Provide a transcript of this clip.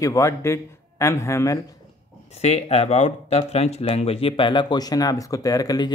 कि what did M Hamel say about the French language. ये पहला क्वेश्चन है, आप इसको तैयार कर लीजिए।